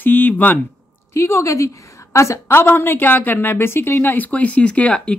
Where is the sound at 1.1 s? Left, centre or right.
Left.